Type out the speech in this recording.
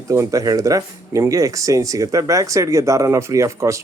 ಅಂತ ಹೇಳಿದ್ರೆ ನಿಮಗೆ ಎಕ್ಸ್ಚೇಂಜ್ ಸಿಗುತ್ತೆ. ಬ್ಯಾಕ್ ಸೈಡ್ಗೆ ದಾರನ free of cost.